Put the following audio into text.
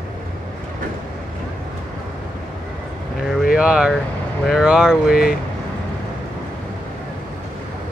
There we are. Where are we?